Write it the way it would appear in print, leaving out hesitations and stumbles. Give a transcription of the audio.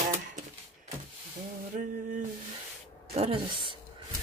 이거를 떨어졌어.